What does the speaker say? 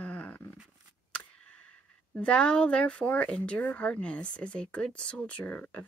Thou therefore endure hardness as a good soldier of